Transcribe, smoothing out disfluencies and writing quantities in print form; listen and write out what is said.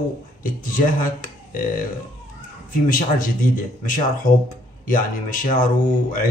اتجاهك في مشاعر جديدة، مشاعر حب، يعني مشاعره.